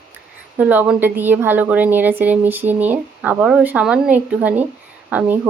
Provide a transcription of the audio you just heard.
তো লবণটা দিয়ে ভালো করে নেড়ে চেড়ে মিশিয়ে নিয়ে আবারও সামান্য একটুখানি আমি।